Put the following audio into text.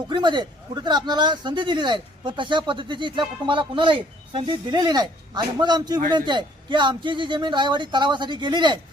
नोकरीमध्ये कुठेतरी आपल्याला संधी दिली जाईल, पण तशा पद्धतीची इथल्या कुटुंबाला कुणालाही संधी दिलेली नाही. आणि मग आमची विनंती आहे की आमची जी जमीन रायवाडी तलावासाठी गेलेली आहे.